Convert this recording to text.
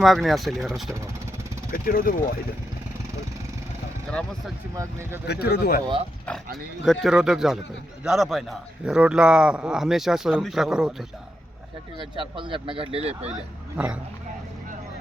मागणी असेल या रस्त्यावर? गतिरोधक व्हावा इथं. ग्रामस्थांची मागणी का गतिरोधक गतिरोधक व्हावा आणि गतिरोधक झालं पाहिजे. झाला पाहिजे ना. या रोडला हमेशा असं प्रकार हमेशा हो, होतो. हमेशा. त्या ठिकाणी चार पाच घटना घडलेल्या आहे पहिल्या. हां.